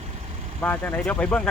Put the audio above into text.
ว่าจั่งใด เดี๋ยวไปเบิ่งกัน